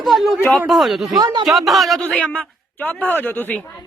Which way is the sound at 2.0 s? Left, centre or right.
Centre.